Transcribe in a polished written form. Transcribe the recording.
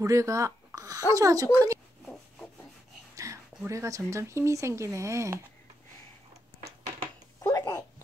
고래가 아주 아주 큰 고래가 점점 힘이 생기네. 고래.